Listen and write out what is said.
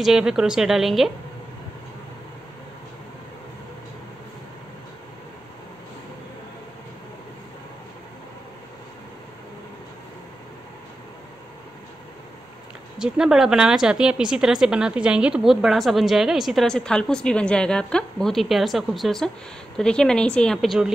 जगह पे क्रोशिया डालेंगे। जितना बड़ा बनाना चाहते हैं आप इसी तरह से बनाते जाएंगे तो बहुत बड़ा सा बन जाएगा। इसी तरह से थालपोश भी बन जाएगा आपका, बहुत ही प्यारा सा खूबसूरत सा। तो देखिए मैंने इसे यहाँ पे जोड़ लिया।